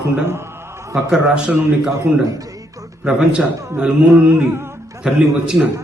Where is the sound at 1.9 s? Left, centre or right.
Right.